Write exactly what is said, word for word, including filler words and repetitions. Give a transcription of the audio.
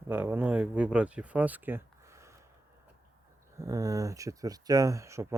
Да, воно і вибрати фаски, е, четвертя, щоб.